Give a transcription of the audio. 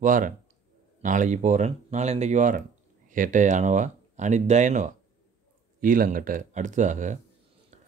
Warren. நாளைக்கு போகிறேன், நாளைக்கு வாரன். හෙට යනවා, අනිද්දා එනවා. ඊළඟට அடுத்ததாக.